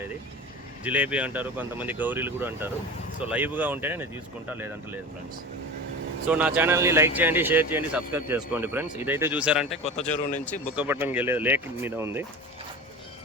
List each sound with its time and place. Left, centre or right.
0.9 s speech: centre
6.3 s speech: centre
9.8 s a man's voice: left
10.8 s speech: centre